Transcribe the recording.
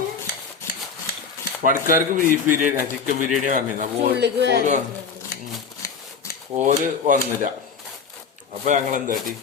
പണിക്കാർക്ക് beef biryani, chicken biryani പറഞ്ഞിരുന്നു. അപ്പൊ ഓല് വന്നില്ല. അപ്പൊ ഞങ്ങൾ എന്താട്ടി?